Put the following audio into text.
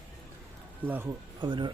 അള്ളാഹു അവർ.